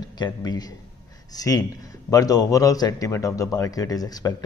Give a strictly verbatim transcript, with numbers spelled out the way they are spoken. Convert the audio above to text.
Can be seen, but the overall sentiment of the market is expected.